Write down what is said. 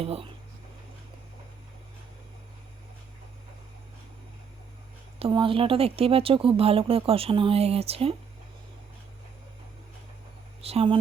তো মশলাটা দেখতেই পাচ্ছ খুব ভালো করে কষানো হয়ে গেছে। সামান্য।